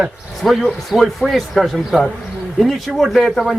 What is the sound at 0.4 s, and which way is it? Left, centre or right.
A man's voice, centre.